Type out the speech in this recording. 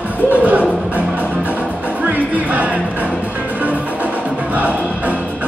Woo! 3D man.